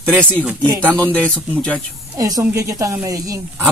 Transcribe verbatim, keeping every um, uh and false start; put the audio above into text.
Tres hijos. ¿Y están dónde esos muchachos? Esos muchachos están en Medellín. Ah,